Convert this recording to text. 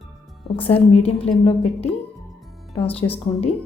ఒకసారి మీడియం ఫ్లేమ్లో పెట్టి టాస్ చేసుకోండి.